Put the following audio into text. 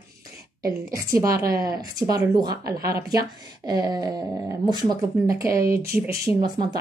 الاختبار، اختبار اللغة العربية. مش مطلوب منك تجيب 20 ولا 18.